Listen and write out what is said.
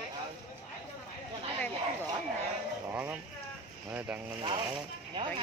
Ở đây thấy rõ nè. Rõ lắm. Đăng lên rõ lắm.